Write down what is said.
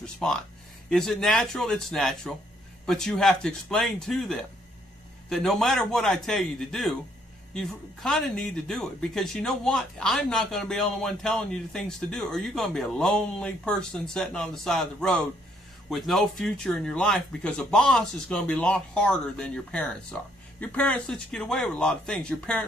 Response. Is it natural? It's natural. But you have to explain to them that no matter what I tell you to do, you kind of need to do it, because you know what? I'm not going to be the only one telling you the things to do, or you're going to be a lonely person sitting on the side of the road with no future in your life, because a boss is going to be a lot harder than your parents are. Your parents let you get away with a lot of things. Your parents